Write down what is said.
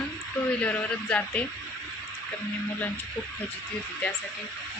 To व्हीलरवरच जाते, कारण मी मुलांची खूप फजिती होती त्यासाठी.